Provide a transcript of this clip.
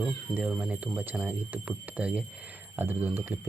ದೇವ್ರ ಮನೆ ತುಂಬ ಚೆನ್ನಾಗಿತ್ತು ಪುಟ್ಟದಾಗೆ, ಅದ್ರದ್ದೊಂದು ಕ್ಲಿಪ್ಪಿಂಗ್.